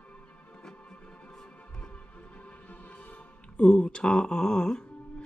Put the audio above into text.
Ooh, ta-ah.